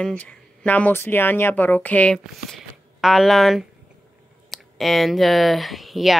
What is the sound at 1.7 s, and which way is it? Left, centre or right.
Speech, left.